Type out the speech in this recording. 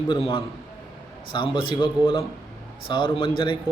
பெருமான் சாம்பசிவ கோலம், சாருமஞ்சனை.